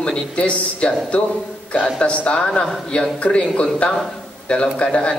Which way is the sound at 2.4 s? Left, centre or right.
Centre.